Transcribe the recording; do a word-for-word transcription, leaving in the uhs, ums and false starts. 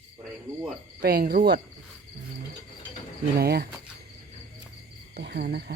แปรงลวด แปรงรวดอืมอยู่ไหนอะไปหานะคะ